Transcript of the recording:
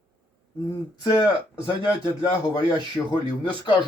Це заняття для говорящих голів. Не скажу.